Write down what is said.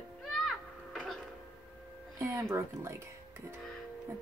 And broken leg. Good.